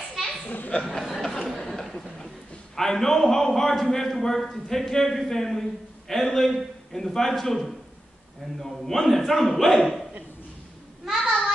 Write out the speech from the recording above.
Christmas. I know how hard you have to work to take care of your family, Adelaide, and the 5 children, and the one that's on the way. Mother.